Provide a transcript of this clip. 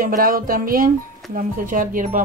Sembrado también, le vamos a echar hierba.